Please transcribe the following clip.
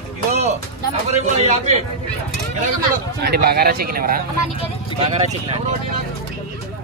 అంటే బగారా చికెన్ ఎవరా? బగారా చికెన్.